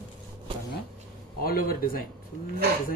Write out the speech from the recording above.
பாருங்க, all over design, ஃபுல்லாக design.